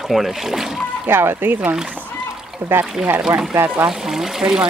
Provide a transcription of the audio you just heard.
Cornishes. Yeah, but these ones, the batch we had weren't as bad as last time. Where do you want